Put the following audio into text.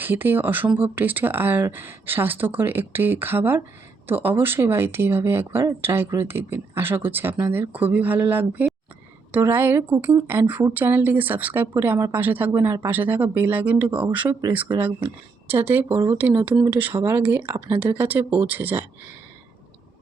খেতে অসম্ভব টেস্টি আর স্বাস্থ্যকর একটি খাবার। তো অবশ্যই বাড়িতে এইভাবে একবার ট্রাই করে দেখবেন, আশা করছি আপনাদের খুবই ভালো লাগবে। তো রায়ের cooking and food চ্যানেলটিকে সাবস্ক্রাইব করে আমার পাশে থাকবেন, আর পাশে থাকা বেল আইকনটিকে অবশ্যই প্রেস করে রাখবেন, যাতে পরবর্তী নতুন ভিডিও সবার আগে আপনাদের কাছে পৌঁছে যায়।